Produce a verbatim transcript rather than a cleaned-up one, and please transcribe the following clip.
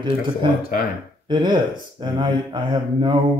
It That's a lot of time. It is. And I, I have no